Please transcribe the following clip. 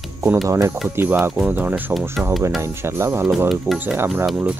কোনো ধরনের ক্ষতি বা কোনো ধরনের সমস্যা হবে না ইনশাল্লাহ, ভালোভাবে পৌঁছায়। আমরা মূলত।